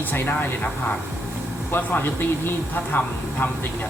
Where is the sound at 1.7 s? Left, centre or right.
Left.